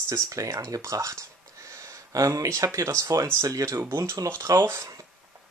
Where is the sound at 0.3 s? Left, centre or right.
Right.